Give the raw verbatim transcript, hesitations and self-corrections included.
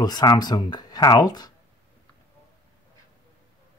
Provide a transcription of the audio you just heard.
Samsung Health.